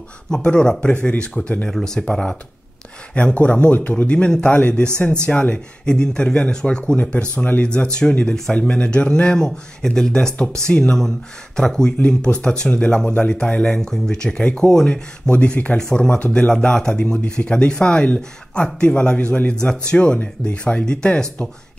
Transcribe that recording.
Ma per ora preferisco tenerlo separato. È ancora molto rudimentale ed essenziale ed interviene su alcune personalizzazioni del file manager Nemo e del desktop Cinnamon, tra cui l'impostazione della modalità elenco invece che icone, modifica il formato della data di modifica dei file, attiva la visualizzazione dei file di testo,